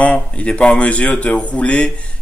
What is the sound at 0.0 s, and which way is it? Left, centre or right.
Speech, left.